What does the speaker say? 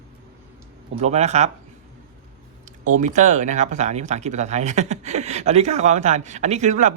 ผมลบแล้วนะครับ โอมิเตอร์นะครับ ภาษานี้ภาษาอังกฤษภาษาไทย อันนี้ค่าความต้านทาน อันนี้คือสำหรับ